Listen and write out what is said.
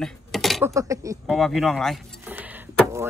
เพราะว่าพี่น้องหลาย โอ้